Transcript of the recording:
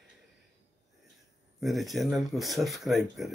मेरे चैनल को सब्सक्राइब करें।